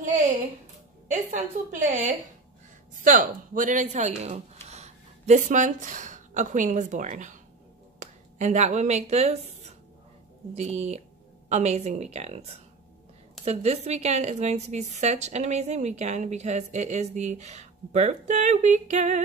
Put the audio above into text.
Play. It's time to play. So, what did I tell you? This month, a queen was born. And that would make this the amazing weekend. So this weekend is going to be such an amazing weekend because it is the birthday weekend.